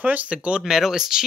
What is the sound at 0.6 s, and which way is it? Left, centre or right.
Speech, centre.